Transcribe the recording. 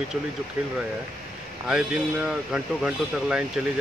मिचोली जो खेल रहे हैं, आए दिन घंटों घंटों तक लाइन चली।